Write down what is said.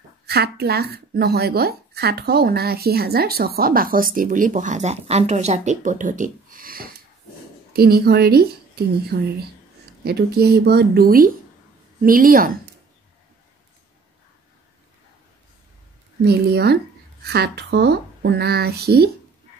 7 লাখ নহয়গৈ, 779,662 বুলি পঢ়া যায় আন্তৰ্জাতিক পদ্ধতিত। তিনি ঘৰেদি তিনি ঘৰেদি, এইটো কি আহিব? 2 মিলিয়ন 779।